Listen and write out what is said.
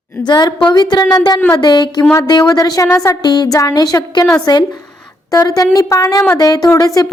जर पवित्र नद्यांमध्ये किंवा देवदर्शनासाठी जाणे शक्य नसेल तर त्यांनी पाण्यामध्ये थोडेसे.